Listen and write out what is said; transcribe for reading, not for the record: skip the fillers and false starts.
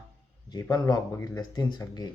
जे पण ब्लॉग बघितले असतील सगळे.